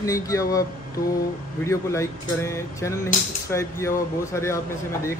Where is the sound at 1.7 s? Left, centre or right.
Centre.